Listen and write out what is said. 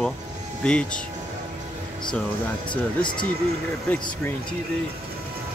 Beach. So that's this TV here, big screen TV.